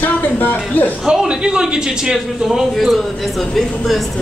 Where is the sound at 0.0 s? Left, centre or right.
Left.